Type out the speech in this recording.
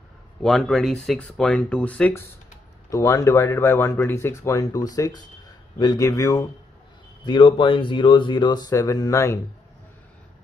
126.26. So 1 divided by 126.26 will give you 0.0079.